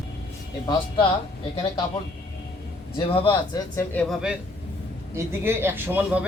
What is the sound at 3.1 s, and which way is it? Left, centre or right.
Speech, centre.